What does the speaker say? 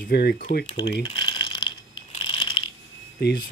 Very quickly, these